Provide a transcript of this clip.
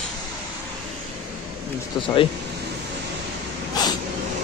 यस्तो छ है।